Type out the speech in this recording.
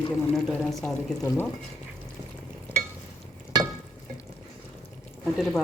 മുന്നോട്ട് വരാൻ സാധിക്കത്തുള്ളൂ. മറ്റൊരു.